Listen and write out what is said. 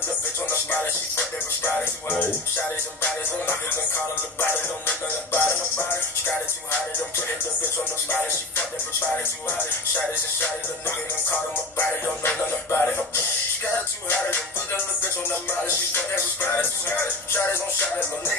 Little bitch on the molly, she fucked everybody. Whoa. Shotties and bodies, on niggas and call her body, don't know nothing about it. She got it too hot, them put that little bitch on the molly, she fucked everybody too hot. Shotties and shotties, little nigga done caught him a body, don't know nothing about it. She got it too hot, them put that little bitch on the molly, she fucked everybody too hot. Shotties on shotties, little nigga.